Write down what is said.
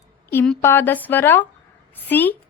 ಇಂಪಾದ ಸ್ವರ, ಸಿ.